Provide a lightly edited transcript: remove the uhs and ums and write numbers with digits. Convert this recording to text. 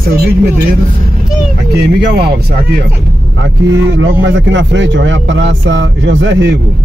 Elvio de Medeiros, aqui em Miguel Alves, aqui ó. Aqui, logo mais aqui na frente, ó, é a Praça José Rego.